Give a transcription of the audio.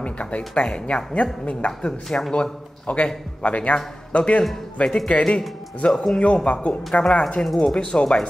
Mình cảm thấy tẻ nhạt nhất mình đã từng xem luôn. Ok, vào việc nhá. Đầu tiên, về thiết kế đi. Dựa khung nhôm và cụm camera trên Google Pixel 7.